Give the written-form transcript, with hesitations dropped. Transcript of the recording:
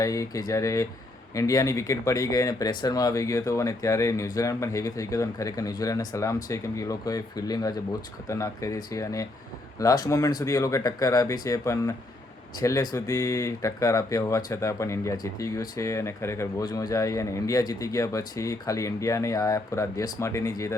કે જ્યારે ઇન્ડિયાની વિકેટ પડી ગઈ અને પ્રેશરમાં આવી ગયો હતો અને ત્યારે ન્યૂઝીલેન્ડ પણ હેવી થઈ ગયો હતો. અને ખરેખર ન્યૂઝીલેન્ડને સલામ છે, કેમ કે એ લોકોએ ફિલ્ડિંગ આજે બહુ જ ખતરનાક કરી છે અને લાસ્ટ મોમેન્ટ સુધી એ લોકોએ ટક્કર આપી છે, પણ છેલ્લે સુધી ટક્કર આપ્યા હોવા છતાં પણ ઇન્ડિયા જીતી ગયું છે અને ખરેખર બહુ જ મજા આવી. અને ઇન્ડિયા જીતી ગયા પછી ખાલી ઇન્ડિયા નહીં, આ પૂરા દેશ માટેની જીત.